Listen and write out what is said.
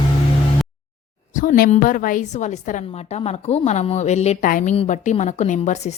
So number wise వాళ్ళు ఇస్తారనమాట మనకు. మనము వెళ్ళే టైమింగ్ బట్టి మనకు నెంబర్స్.